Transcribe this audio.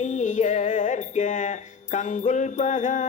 ஏற்க கங்குல் பக.